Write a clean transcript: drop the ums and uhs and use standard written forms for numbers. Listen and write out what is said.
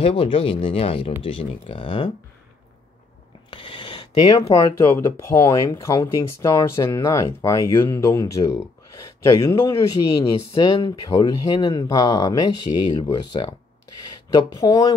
해본 적 있느냐 이런 뜻이니까. They are part of the poem Counting Stars at Night by 윤동주. 자, 윤동주 시인이 쓴 별 헤는 밤의 시의 일부였어요. The poem